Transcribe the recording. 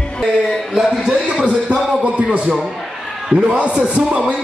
La DJ que presentamos a continuación lo hace sumamente.